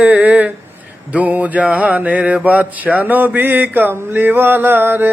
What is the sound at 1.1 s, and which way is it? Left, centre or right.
Mantra, right.